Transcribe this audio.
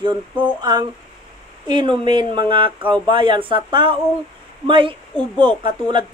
Yun po ang inumin, mga kaubayan, sa taong may ubo katulad.